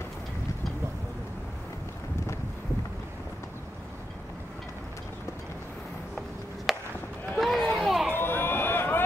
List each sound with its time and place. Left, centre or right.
6.1 s a sound: centre
7.3 s run: centre
8.1 s run: left